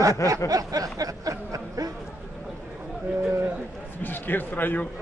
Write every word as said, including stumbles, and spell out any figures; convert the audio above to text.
Смешки в строю.